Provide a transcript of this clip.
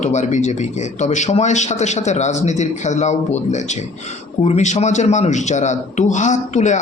গতবার বিজেপিকে। তবে সময়ের সাথে সাথে রাজনীতির খেলাও বদলেছে। কুর্মী সমাজের মানুষ যারা দুহাত তুলে।